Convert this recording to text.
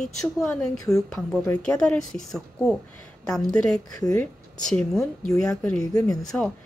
추구하는 교육 방법을 깨달을 수 있었고, 남들의 글, 질문, 요약을 읽으면서